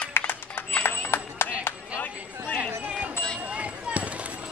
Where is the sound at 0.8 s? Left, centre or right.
Left.